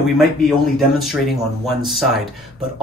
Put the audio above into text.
We might be only demonstrating on one side, but